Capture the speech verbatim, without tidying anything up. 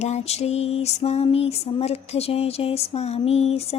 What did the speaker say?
Shri Swami Samarth Jai Jai Swami.